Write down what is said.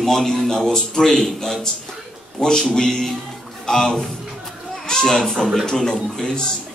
Morning, I was praying that what should we have shared from the throne of grace.